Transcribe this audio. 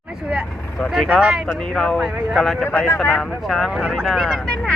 สวัสดีครับ ตอนนี้เรากำลังจะไปสนามช้างอารีนา นี่มันเป็น